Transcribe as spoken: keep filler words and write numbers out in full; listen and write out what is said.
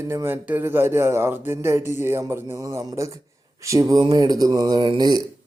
പിന്നെ മറ്റൊരു കാര്യം അർജൻറ്റായിട്ട് ചെയ്യാൻ പറഞ്ഞത് നമ്മുടെ കൃഷിഭൂമി എടുക്കുന്നതിന് വേണ്ടി.